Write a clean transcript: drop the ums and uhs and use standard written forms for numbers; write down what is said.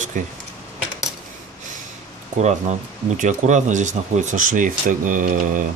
Аккуратно, будьте аккуратны, здесь находится шлейф.